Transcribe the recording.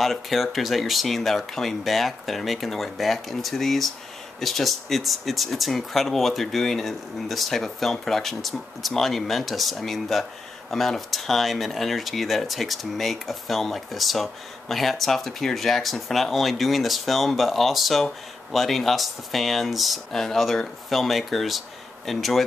Lot of characters that you're seeing that are coming back, that are making their way back into these. It's just, it's incredible what they're doing in this type of film production. It's monumentous. I mean, the amount of time and energy that it takes to make a film like this. So my hat's off to Peter Jackson for not only doing this film, but also letting us, the fans, and other filmmakers enjoy.